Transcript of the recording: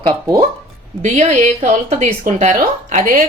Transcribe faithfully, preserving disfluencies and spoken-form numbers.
Cup. బియ్యం ఏ కొలత తీసుకుంటారో అదే.